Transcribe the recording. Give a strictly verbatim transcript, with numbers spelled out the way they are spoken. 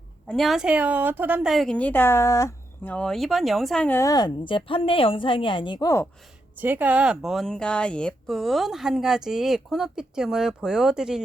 안녕하세요. 토담다육입니다. 어, 이번 영상은 이제 판매 영상이 아니고 제가 뭔가 예쁜 한 가지 코노피튬을 보여드릴.